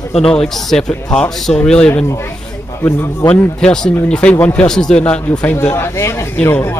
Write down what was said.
They're not like separate parts. So really, when you find one person's doing that, you'll find that, you know,